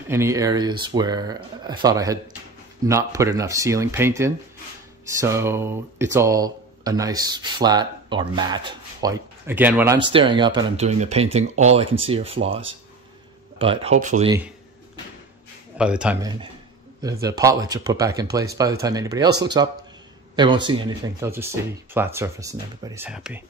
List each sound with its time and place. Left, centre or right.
0.1 s speech: centre
10.0 s speech: centre
15.8 s speech: centre